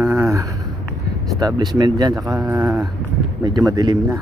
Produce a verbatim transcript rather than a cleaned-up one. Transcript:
establishment dyan, saka medyo madilim na.